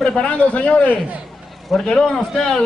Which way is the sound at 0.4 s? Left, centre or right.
Left.